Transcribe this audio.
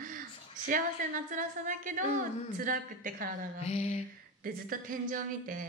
幸せな辛さだけど、辛くて体が。でずっと天井見て。